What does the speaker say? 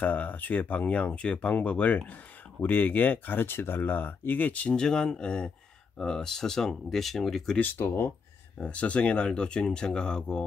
주의 방향, 주의 방법을 우리에게 가르쳐 달라. 이게 진정한 스승 대신 우리 그리스도 스승의 날도 주님 생각하고.